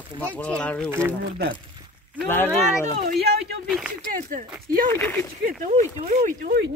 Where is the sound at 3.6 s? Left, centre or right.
Centre.